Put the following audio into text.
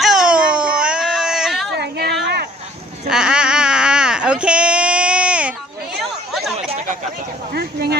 โอ้ย สวยงามมาก โอเค ยังไง